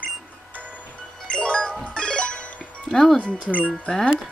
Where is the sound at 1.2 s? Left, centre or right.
Left.